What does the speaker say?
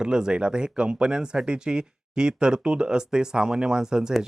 जाईल. आता हे कंपन्यांसाठीची ही तरतूद असते, सामान्य माणसांचं.